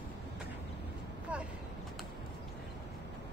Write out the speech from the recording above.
5.